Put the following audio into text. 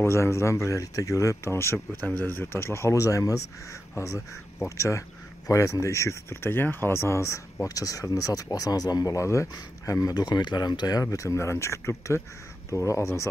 Hovli joyimiz bilan birgalikda ko'rib, tanishib o'tamiz, aziz yurtdoshlar. Hovli joyimiz hozir bog'cha faoliyatida ish yuritib turibdi ekan. Xohlasangiz bog'cha sifatida sotib olsangiz ham bo'ladi. Hamma dokumentlar ham tayyor, bitimlar ham chiqib turibdi. To'g'ri, oldin.